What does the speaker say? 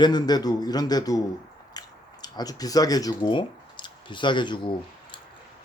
이랬는데도 이런데도 아주 비싸게 주고 비싸게 주고.